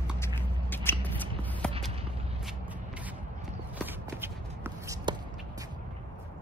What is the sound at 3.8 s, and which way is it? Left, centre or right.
Shuffle, centre.